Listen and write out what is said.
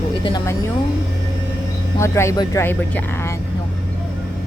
Ito naman yung mga driver-driver dyan. No?